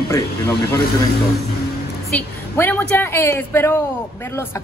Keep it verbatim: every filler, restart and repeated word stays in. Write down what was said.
Siempre en los mejores eventos. Sí, bueno, mucha, eh, espero verlos.